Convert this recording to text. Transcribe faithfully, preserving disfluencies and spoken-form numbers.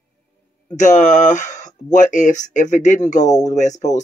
The what ifs, if it didn't go the way it's supposed.